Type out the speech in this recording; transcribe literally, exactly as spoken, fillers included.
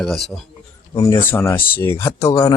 가서 음료수 하나씩, 핫도그 하나.